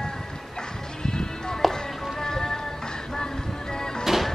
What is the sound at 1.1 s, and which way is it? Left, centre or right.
Music, left.